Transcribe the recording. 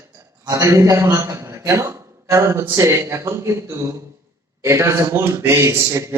হাতে কিন্তু এখন আর থাকবে না। কেন? কারণ হচ্ছে এখন কিন্তু এটার যে মূল বেস, সেই।